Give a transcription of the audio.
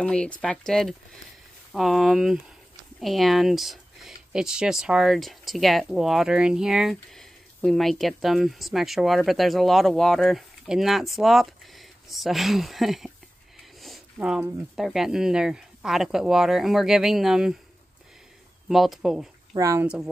Than we expected. And it's just hard to get water in here. We might get them some extra water, but there's a lot of water in that slop. So they're getting their adequate water, and we're giving them multiple rounds of